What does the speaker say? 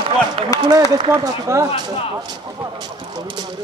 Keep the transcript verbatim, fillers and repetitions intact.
Lucule, vezi poarta tu, da?